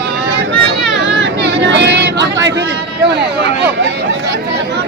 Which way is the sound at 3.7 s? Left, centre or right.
Right.